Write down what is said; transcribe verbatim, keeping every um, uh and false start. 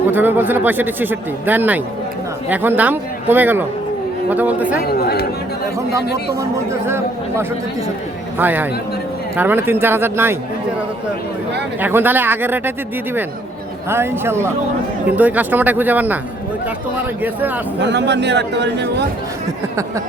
প্রথমে বলছিল পঁয়ষট্টি ছেষট্টি, দেন নাই, এখন দাম কমে গেল। কত বলতেছে? এখন দাম বর্তমান বলতেছে বাষট্টি তেষট্টি। হাই হাই, তার মানে তিন চার হাজার নাই। তিন চার হাজার টাকা কমে গেল। এখন তাহলে আগের রেটাইতে দিয়ে দিবেন? হ্যাঁ ইনশাল্লাহ। কিন্তু ওই কাস্টমারটা খুঁজে পান না। ওই কাস্টমার গেছে আসছে। ফোন নাম্বার নিয়ে রাখতে পারিনি বাবা।